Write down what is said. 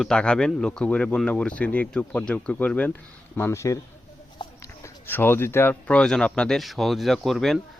তাকাবেন, লক্ষ্মীপুরের বন্যা পরিস্থিতি একটু পর্যবেক্ষণ করবেন। মানুষের সহযোগিতার প্রয়োজন, আপনাদের সহযোগিতা করবেন।